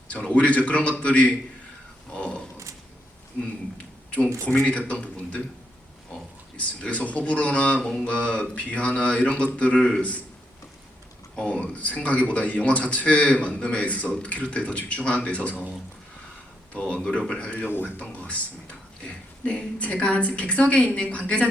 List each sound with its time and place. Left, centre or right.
0.1 s speech: left
2.1 s a sound: left
4.4 s speech: left
6.6 s speech: left
7.8 s speech: centre
11.3 s speech: left
16.7 s speech: left
17.7 s speech: left
17.9 s speech: left